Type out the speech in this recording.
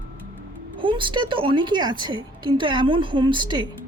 Homestay তো অনেকই আছে, কিন্তু এমন হোমস্টে।